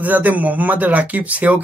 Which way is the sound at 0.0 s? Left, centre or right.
Right.